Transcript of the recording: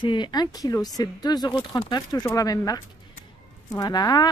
C'est 1 kg, c'est 2,39 €, toujours la même marque. Voilà.